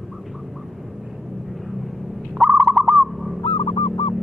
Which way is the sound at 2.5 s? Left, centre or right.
Right.